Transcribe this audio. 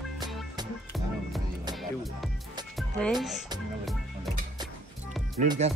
Nice.